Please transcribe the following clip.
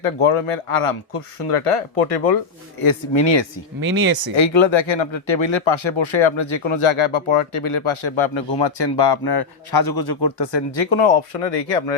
একটা গরমের আরাম, খুব সুন্দর একটা portable AC, mini AC. Mini AC. এইগুলো দেখেন, আপনার টেবিলের পাশে বসে আপনার যে কোনো জায়গায় বা পড়ার টেবিলের পাশে বা আপনি ঘুমাচ্ছেন বা আপনার সাজুগুজু করতেছেন, যে কোনো অপশনে রেখে আপনার।